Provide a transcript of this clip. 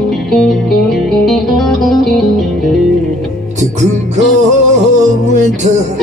The cruel cold winter.